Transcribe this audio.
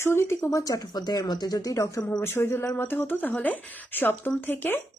সুনীতি কুমার চট্টোপাধ্যায়ের মতে। যদি ডক্টর মোহাম্মদ শহীদুল্লাহর মতে হতো তাহলে সপ্তম থেকে